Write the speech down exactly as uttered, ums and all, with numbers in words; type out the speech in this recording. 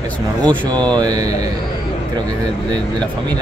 Es un orgullo, eh, creo que es de, de, de la familia.